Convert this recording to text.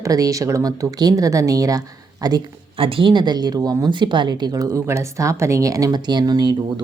ಪ್ರದೇಶಗಳು ಮತ್ತು ಕೇಂದ್ರದ ನೇರ ಅಧೀನದಲ್ಲಿರುವ ಮುನ್ಸಿಪಾಲಿಟಿಗಳು ಇವುಗಳ ಸ್ಥಾಪನೆಗೆ ಅನುಮತಿಯನ್ನು ನೀಡುವುದು.